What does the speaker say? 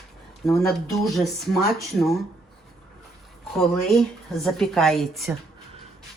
Ну, вона дуже смачно, коли запікається.